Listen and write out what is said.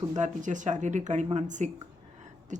सुद्धा तिच्या शारीरिक आणि मानसिक.